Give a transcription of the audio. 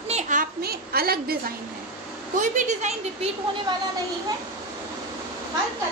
अपने आप में अलग डिज़ाइन है, कोई भी डिज़ाइन रिपीट होने वाला नहीं है। हर